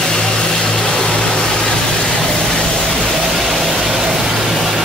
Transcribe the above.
(no speech)